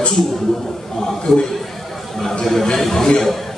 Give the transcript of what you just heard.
祝福各位这个媒体朋友。